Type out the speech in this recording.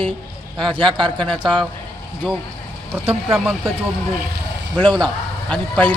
ह्या कारखान्याचा जो प्रथम क्रमांक जो मिळवला आणि पहिला.